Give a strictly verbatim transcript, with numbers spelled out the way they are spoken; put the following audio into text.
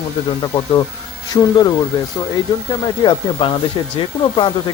মধ্যে ড্রোনটা কত সুন্দর উড়বে। সো এই ড্রোন ক্যামেরাটি আপনি বাংলাদেশের যে কোনো প্রান্ত থেকে।